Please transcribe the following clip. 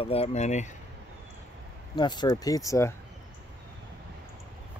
That many. Enough for a pizza.